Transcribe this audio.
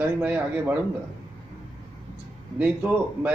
ही मैं आगे बढ़ूंगा, नहीं तो मैं।